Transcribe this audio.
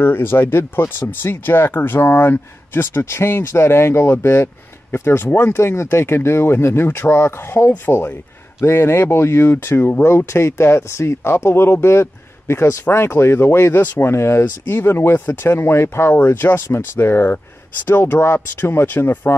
Is I did put some seat jackers on just to change that angle a bit. If there's one thing that they can do in the new truck, hopefully they enable you to rotate that seat up a little bit, because frankly, the way this one is, even with the 10-way power adjustments there, still drops too much in the front.